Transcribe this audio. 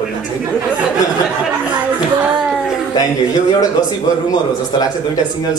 Thank you. यो एउटा gossip हो, rumour हो जस्तो लाग्छ। दुईवटा सिङ्गल।